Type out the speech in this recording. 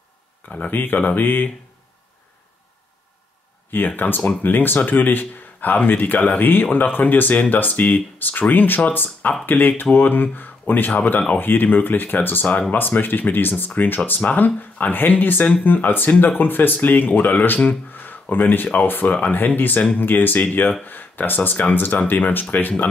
Galerie, Galerie. Hier ganz unten links natürlich haben wir die Galerie und da könnt ihr sehen, dass die Screenshots abgelegt wurden und ich habe dann auch hier die Möglichkeit zu sagen, was möchte ich mit diesen Screenshots machen? An Handy senden, als Hintergrund festlegen oder löschen. Und wenn ich auf an Handy senden gehe, seht ihr, dass das Ganze dann dementsprechend an